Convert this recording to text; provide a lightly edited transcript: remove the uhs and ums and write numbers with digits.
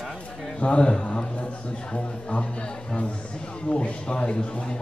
Schade, am letzten Sprung am Casino-Steig. Sprung.